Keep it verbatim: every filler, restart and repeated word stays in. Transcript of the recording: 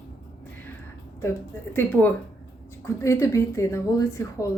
Типу, куди тобі йти? На вулиці холодно.